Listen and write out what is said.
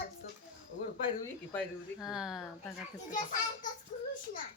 वर पायरीवर ये की, पायरीवर ये की. हा, बघा तिथं. तुझ्यासारखंच कृष्णा.